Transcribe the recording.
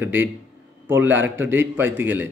Date পড়লে আরেকটা date পাইতে গেলে।